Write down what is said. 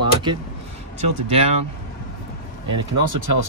Lock it, tilt it down, and it can also tell us